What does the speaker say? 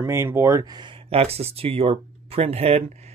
Main board, access to your print head.